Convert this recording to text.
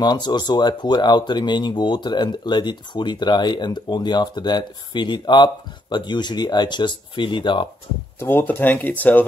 Months or so, I pour out the remaining water and let it fully dry, and only after that fill it up. But usually I just fill it up. The water tank itself.